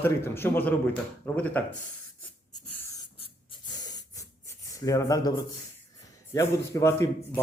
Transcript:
Ритм. Що можна робити? Робити так. Лера, так, добре. Я буду співати.